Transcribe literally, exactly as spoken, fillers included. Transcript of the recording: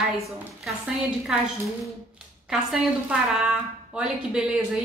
Ó, castanha de caju, castanha do Pará, olha que beleza.